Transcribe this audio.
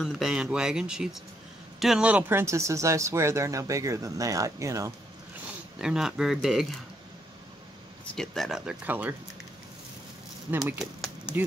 On the bandwagon. She's doing little princesses. I swear they're no bigger than that, you know. They're not very big. Let's get that other color. And then we can do